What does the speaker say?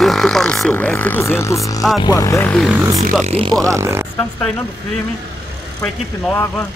Para o seu F200, aguardando o início da temporada. Estamos treinando firme, com a equipe nova.